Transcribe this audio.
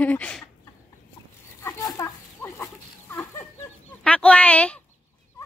Aku ae.